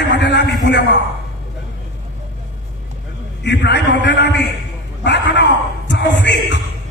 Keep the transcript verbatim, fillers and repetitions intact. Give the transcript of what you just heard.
Ọdẹ́lámì Búlẹ̀wà. Ibrahim Ọdẹ́lámì. Bákan náà, Taofik.